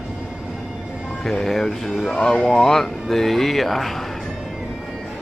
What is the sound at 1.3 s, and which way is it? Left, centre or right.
Mantra, centre.